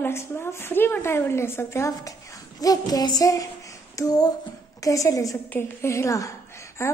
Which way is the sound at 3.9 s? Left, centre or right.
Left.